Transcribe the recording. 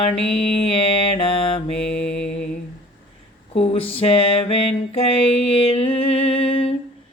അണിയണമേ. കുശവൻ കയ്യിൽ.